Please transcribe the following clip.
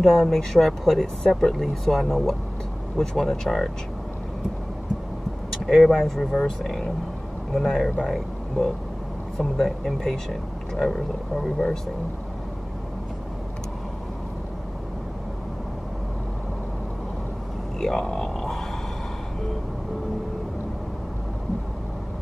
Done, make sure I put it separately so I know which one to charge. Everybody's reversing. Well, not everybody, well, some of the impatient drivers are reversing. Yeah.